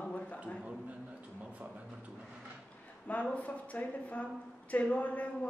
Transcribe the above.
Tumau le mea lena, tumau le faavae ma le tulaga lena. Malo faafetai Lefau. Ou te iloa lea ua.